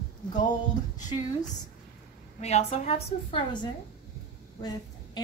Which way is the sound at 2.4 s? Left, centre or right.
Left.